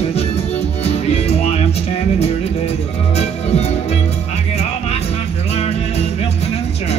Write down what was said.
The reason why I'm standing here today. I get all my country learning, milking and churning.